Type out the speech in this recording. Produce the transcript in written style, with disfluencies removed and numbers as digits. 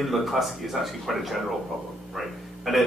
Laklusky. It's actually quite a general problem, right? And